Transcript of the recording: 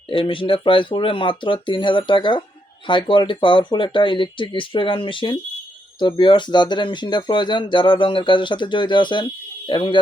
এই মেশিনটার প্রাইস পড়বে মাত্র 3000 টাকা। High quality powerful একটা ইলেকট্রিক স্প্রে গান মেশিন। তো ভিউয়ার্স, যাদের এই মেশিনটা প্রয়োজন, যারা রঙের কাজের সাথে জড়িত আছেন এবং যারা